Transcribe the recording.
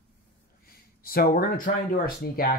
So we're going to try and do our sneak action.